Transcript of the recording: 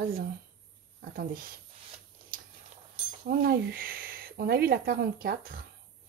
Attendez. On a eu la 44.